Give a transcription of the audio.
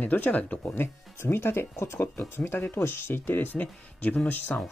どちらかというとこうね、積み立て、コツコツと積み立て投資していってですね、自分の資産を